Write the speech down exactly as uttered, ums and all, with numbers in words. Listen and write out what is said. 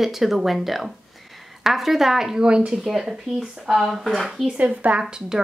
It to the window. After that, you're going to get a piece of the adhesive backed